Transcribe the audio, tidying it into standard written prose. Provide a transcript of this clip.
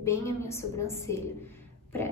Bem a minha sobrancelha, pra